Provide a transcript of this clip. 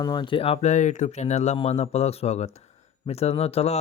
सर्वांचे आपल्या यूट्यूब चॅनलला मनपूर्वक स्वागत. मित्रांनो, चला.